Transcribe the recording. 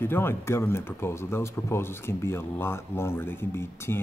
You're doing a government proposal, those proposals can be a lot longer. They can be 10,